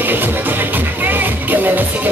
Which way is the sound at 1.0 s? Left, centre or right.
Right.